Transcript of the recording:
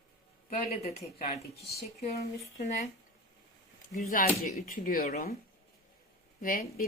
Böyle de tekrar dikiş çekiyorum üstüne. Güzelce ütülüyorum ve bir